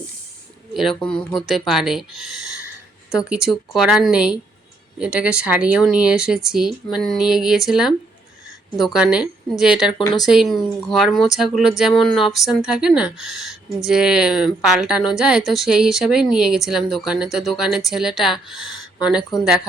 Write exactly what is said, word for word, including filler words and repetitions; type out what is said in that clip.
এরকম হতে পারে। তো কিছু করার নেই, এটাকে সারিয়েও নিয়ে এসেছি, মানে নিয়ে গিয়েছিলাম দোকানে যে এটার কোনো সেই ঘর মোছাগুলোর যেমন অপশান থাকে না যে পাল্টানো যায়, তো সেই হিসাবেই নিয়ে গেছিলাম দোকানে। তো দোকানের ছেলেটা অনেকক্ষণ দেখা।